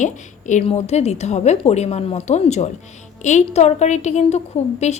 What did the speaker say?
এর মধ্যে দিতে হবে পরিমাণ মতন জল। এই তরকারিটি কিন্তু খুব বেশি।